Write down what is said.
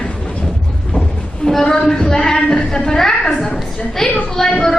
У народних легендах та переказах святий Миколай.